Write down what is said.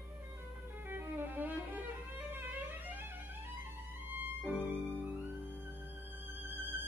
(no speech)